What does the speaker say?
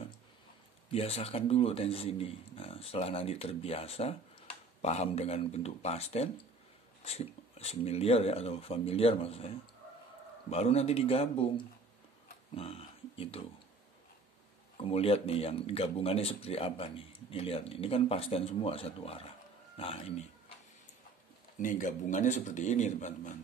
Biasakan dulu tenses ini. Nah, setelah nanti terbiasa, paham dengan bentuk past tense, familiar ya, atau familiar maksud saya, baru nanti digabung. Nah, itu. Kamu lihat nih yang gabungannya seperti apa nih. Ini lihat nih, ini kan past tense semua satu arah. Nah, ini. Ini gabungannya seperti ini, teman-teman.